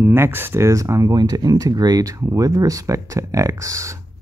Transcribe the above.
Next is I'm going to integrate with respect to x.